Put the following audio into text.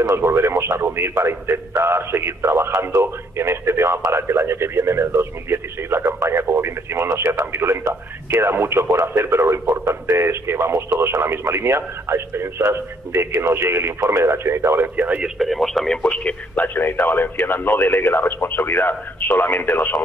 Nos volveremos a reunir para intentar seguir trabajando en este tema para que el año que viene, en el 2016, la campaña, como bien decimos, no sea tan virulenta. Queda mucho por hacer, pero lo importante es que vamos todos en la misma línea, a expensas de que nos llegue el informe de la Generalitat Valenciana, y esperemos también pues que la Generalitat Valenciana no delegue la responsabilidad solamente en los